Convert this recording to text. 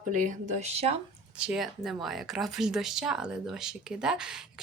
Краплі доща чи немає крапель доща, але дощик іде.